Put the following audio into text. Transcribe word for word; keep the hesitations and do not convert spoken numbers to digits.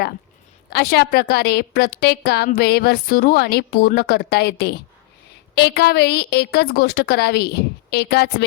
अशा प्रकारे प्रत्येक काम वेळेवर सुरू आणि पूर्ण करता येते. एका वेळी एकच गोष्ट करावी. एकाच.